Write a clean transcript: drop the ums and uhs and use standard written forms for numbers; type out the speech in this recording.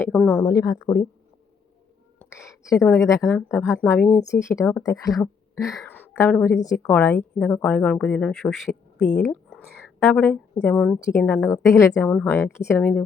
এরকম নর্মালি ভাত করি, সেটা তোমাদেরকে দেখালাম। তা ভাত নামিয়ে নিয়েছি, সেটাও দেখালাম। তারপরে বসিয়ে দিচ্ছি কড়াই। দেখো কড়াই গরম করে দিলাম সর্ষের তেল। তারপরে যেমন চিকেন রান্না করতে গেলে যেমন হয় আর কি, সেরকমই দেবো।